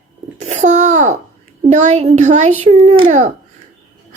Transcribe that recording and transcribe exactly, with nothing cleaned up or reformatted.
ফ, ঢয় শূন্য র।